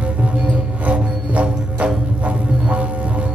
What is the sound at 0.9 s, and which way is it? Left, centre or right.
Music, right.